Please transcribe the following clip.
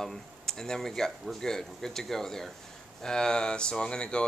And then we're good. We're good to go there. So I'm going to go